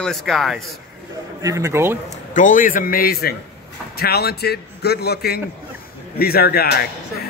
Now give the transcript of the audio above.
Guys. Even the goalie? Goalie is amazing. Talented, good looking. He's our guy.